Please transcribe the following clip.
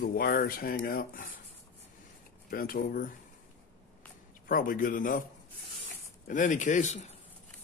The wires hang out, bent over. It's probably good enough. In any case,